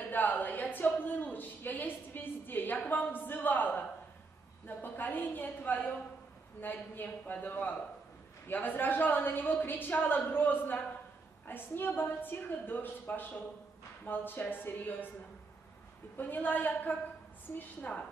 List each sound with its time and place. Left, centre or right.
0.1 s a sound: left
0.9 s a woman's voice: left
16.2 s a woman's voice: left